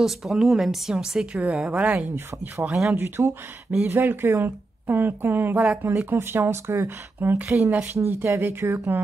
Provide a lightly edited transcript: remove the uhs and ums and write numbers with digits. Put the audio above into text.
Pour nous, même si on sait que voilà, il faut rien du tout, mais ils veulent voilà, qu'on ait confiance, qu'on crée une affinité avec eux,